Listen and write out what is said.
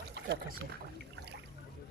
Kakasy.